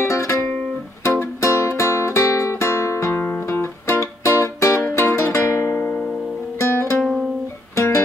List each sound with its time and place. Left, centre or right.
0.0 s music: left
6.6 s music: left